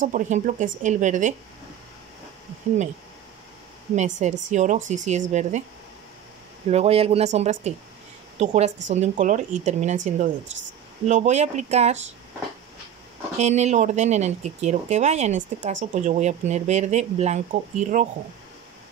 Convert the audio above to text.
Por ejemplo, que es el verde. Déjenme, me cercioro si sí es verde. Luego hay algunas sombras que tú juras que son de un color y terminan siendo de otros. Lo voy a aplicar en el orden en el que quiero que vaya. En este caso, pues yo voy a poner verde, blanco y rojo.